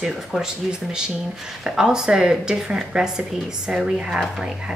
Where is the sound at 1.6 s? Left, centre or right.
Centre.